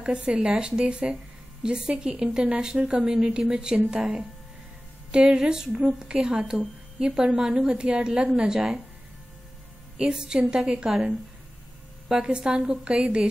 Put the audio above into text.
ताकत से लैस देश है, जिससे कि इंटरनेशनल कम्युनिटी में चिंता है। टेररिस्ट ग्रुप के हाथों ये परमाणु हथियार लग न जाए, इस चिंता के कारण पाकिस्तान को कई देश।